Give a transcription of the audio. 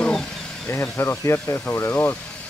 Es el 0,7 sobre 2.